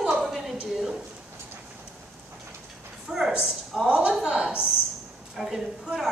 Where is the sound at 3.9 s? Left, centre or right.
Right.